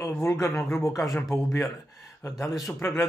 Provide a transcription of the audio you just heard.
Vulgarno, grubo kažem, poubijane. Da li su pregledali